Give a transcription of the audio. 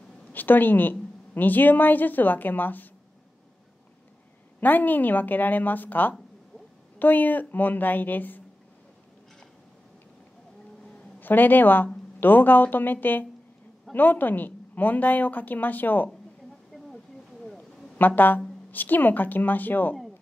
1人に20枚ずつ分けます。何人に分けられますか？という問題です。それでは動画を止めてノートに問題を書きましょう。また式も書きましょう。